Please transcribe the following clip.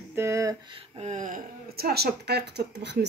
حتى 10 دقائق تطبخ.